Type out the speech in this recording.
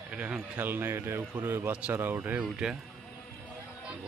এটা এখন খেলনা, এটা উপরে বাচ্চারা ওঠে, উঠে।